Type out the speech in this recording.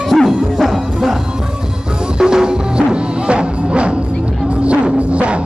Susana. Susana. Susana.